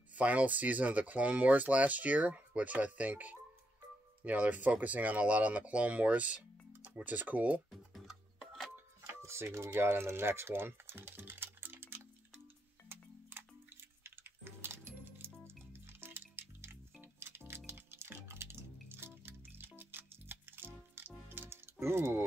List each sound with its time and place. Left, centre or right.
0.1 s speech: right
7.7 s music: centre
9.0 s speech: right
12.8 s music: right
21.7 s speech: right